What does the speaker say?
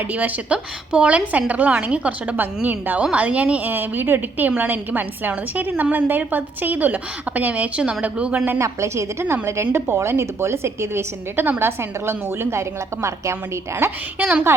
അടിവശത്തും pollen സെൻറ്ററിലും ആണെങ്കിൽ കുറച്ചുകൂടെ ഭംഗിയുണ്ടാവും. അത് ഞാൻ വീഡിയോ എഡിറ്റ് ചെയ്യുമ്പോഴാണ് എനിക്ക് മനസ്സിലാവുന്നത്. ശരി, നമ്മൾ എന്തായാലും ഇപ്പോൾ അത് ചെയ്തല്ലോ. അപ്പോൾ ഞാൻ വിചാരിച്ചു നമ്മുടെ ഗ്ലൂ ഗൺ തന്നെ അപ്ലൈ ചെയ്തിട്ട് നമ്മൾ രണ്ട് പോളൻ ഇതുപോലെ സെറ്റ് ചെയ്ത് വെച്ചിട്ടുണ്ട് കേട്ടോ. നമ്മുടെ ആ സെൻറ്ററിലെ നൂലും കാര്യങ്ങളൊക്കെ മറയ്ക്കാൻ വേണ്ടിയിട്ടാണ്. ഇനി നമുക്ക്